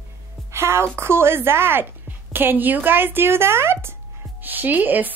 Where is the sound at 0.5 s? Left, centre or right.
Right.